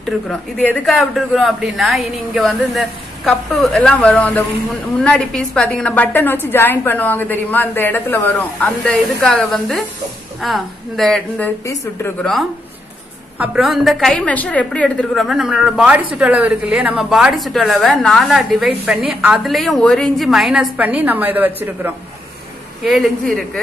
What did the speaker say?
விட்டுருக்குறோம். இது எதுக்காக விட்டுருக்குறோம் அப்படின்னா, இனி இங்க வந்து இந்த கப்பு எல்லாம் வரும். அந்த முன்னாடி பீஸ் பாத்தீங்கன்னா பட்டன் வச்சு ஜாயின் பண்ணுவாங்க தெரியுமா, அந்த இடத்துல வரும். அந்த இதுக்காக வந்து இந்த பீஸ் விட்டுருக்குறோம். அப்புறம் இந்த கை மெஷர் எப்படி எடுத்திருக்கிறோம்னா, நம்மளோட பாடி சுற்றளவு இருக்கு இல்லையா, நம்ம பாடி சுற்றளவை 4ஆ டிவைட் பண்ணி அதுலயும் 1 இன்ச்சு மைனஸ் பண்ணி நம்ம இதை வச்சிருக்கிறோம். 7 இன்ச்சு இருக்கு.